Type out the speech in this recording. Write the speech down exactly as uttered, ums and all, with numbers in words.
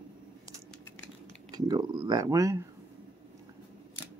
Can go that way.